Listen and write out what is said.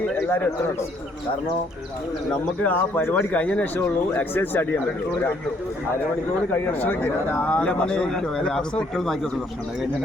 എല്ലാവരും എത്തണം കേട്ടോ. കാരണം നമുക്ക് ആ പരിപാടി കഴിഞ്ഞതിന് ശേഷമുള്ളൂ എക്സസൈസ് സ്റ്റാർട്ട് ചെയ്യാൻ പറ്റുള്ളൂ. ഒരു അരമണിക്കൂർ കഴിയണം. ഇല്ല, ഭക്ഷണം കുട്ടികൾ മാറ്റി വെക്കുന്ന പ്രശ്നമുണ്ട്.